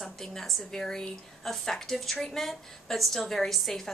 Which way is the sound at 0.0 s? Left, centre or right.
Centre.